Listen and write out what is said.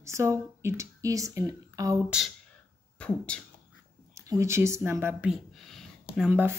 So it is an output, which is number B. Number